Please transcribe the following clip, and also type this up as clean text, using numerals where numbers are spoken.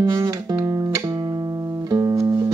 (no speech)